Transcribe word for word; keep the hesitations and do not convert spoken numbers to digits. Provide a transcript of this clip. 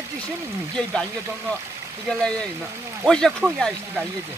这些你这半个当中，这个来人呢，我一口也是半个的。